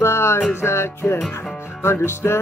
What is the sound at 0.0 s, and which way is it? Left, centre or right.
Music, left.